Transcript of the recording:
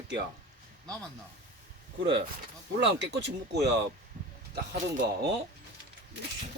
새끼야. 남았나? 그래. 몰라 깨끗이 묶고야 딱 하던가, 어?